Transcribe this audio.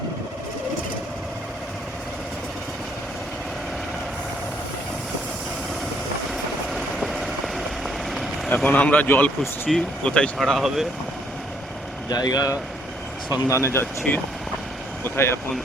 এখন আমরা জল খুঁজছি, কোথায় ছাড়া হবে, জায়গা সন্ধানে যাচ্ছি, কোথায় এখন।